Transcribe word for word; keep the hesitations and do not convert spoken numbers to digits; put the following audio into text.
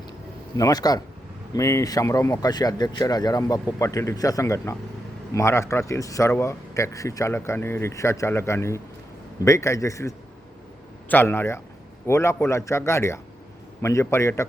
नमस्कार, मी शामराव मोकाशी, अध्यक्ष, राजाराम बापू पाटील रिक्षा संघटना. महाराष्ट्रातील सर्व टॅक्सी चालकांनी, रिक्षा चालकांनी बेकायदेशीर चालणाऱ्या ओला कोलाच्या गाड्या म्हणजे पर्यटक.